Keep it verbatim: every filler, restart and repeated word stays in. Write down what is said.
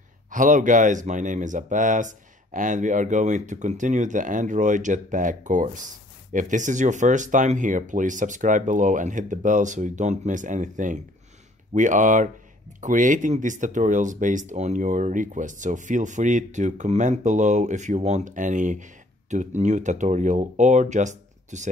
Hello guys, my name is Abbas and we are going to continue the Android Jetpack course. If this is your first time here, please subscribe below and hit the bell so you don't miss anything. We are creating these tutorials based on your request, so feel free to comment below if you want any new tutorial or just to say.